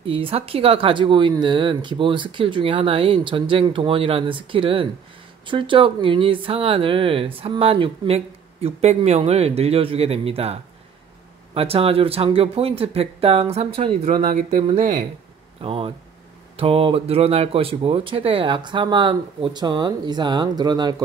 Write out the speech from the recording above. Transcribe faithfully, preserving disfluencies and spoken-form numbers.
이 사키가 가지고 있는 기본 스킬 중에 하나인 전쟁 동원이라는 스킬은 출적 유닛 상한을 삼만 육백 명을 늘려주게 됩니다. 마찬가지로 장교 포인트 백당 삼천이 늘어나기 때문에 어, 더 늘어날 것이고 최대 약 사만 오천 이상 늘어날